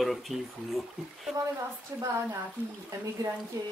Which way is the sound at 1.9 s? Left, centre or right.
Right.